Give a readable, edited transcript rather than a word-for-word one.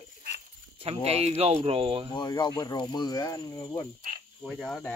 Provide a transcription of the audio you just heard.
Sắm cây gâu rồ. Mua gâu bên rồ mưa á anh quên. Quay cho đẹp.